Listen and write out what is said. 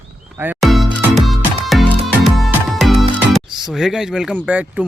So hey guys, welcome back to.